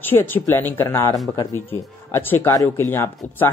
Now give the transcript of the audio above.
अच्छी अच्छी प्लानिंग करना आरंभ कर दीजिए। अच्छे कार्यों के लिए आप उत्साहित।